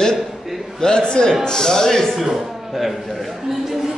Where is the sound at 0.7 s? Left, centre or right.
Centre.